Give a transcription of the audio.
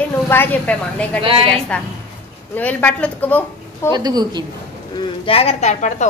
నువ్వు బాగా చెప్పామా, నేను గట్టిగా చేస్తా. నువ్వు వెళ్ళి బట్టలు ఉతుకుబో. పొద్దుగూకింది. జాగ్రత్త పడతావు.